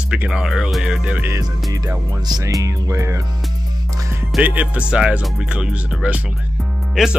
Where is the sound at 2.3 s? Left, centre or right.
Right.